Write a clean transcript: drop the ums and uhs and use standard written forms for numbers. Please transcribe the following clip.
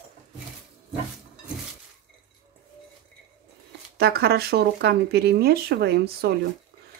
Так хорошо руками перемешиваем солью.